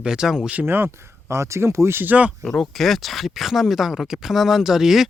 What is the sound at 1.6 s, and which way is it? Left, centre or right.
Speech, right.